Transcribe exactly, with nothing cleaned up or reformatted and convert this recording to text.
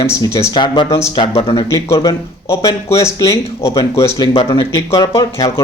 নিচে start button, start বাটনে click করবেন। Open quest link, open quest link বাটনে ক্লিক করার পর খেয়াল করবেন।